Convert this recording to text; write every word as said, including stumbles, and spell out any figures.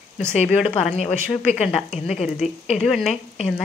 നുസൈബിയോട് പറഞ്ഞ് വിഷമിപ്പിക്കണ്ട എന്ന് കരുതി. എടിവണ്ണേ, എന്നാ.